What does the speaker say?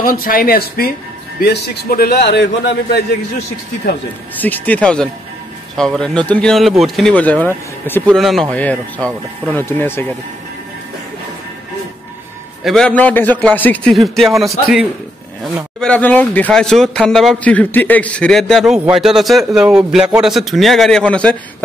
এখন shine SP BS6 model হয় আৰু এইখন আমি প্ৰাইচ ৰাখিছোঁ 60,000। 60,000। চাব পাৰে, নতুন কিনিবলৈ বহুতখিনি বজায়, মানে বেছি পুৰণা নহয় আৰু। চাব পাৰে, পুৰা নতুনে আছে গাড়ী। এইবাৰ আপোনালোক দেখিছোঁ ক্লাছিক 350 এখন আছে। থ্ৰী এইবাৰ আপোনালোকক দেখাইছোঁ Thunderbird 350X, red আৰু হোৱাইটত আছে, ব্লেকত আছে, ধুনীয়া গাড়ী এখন আছে।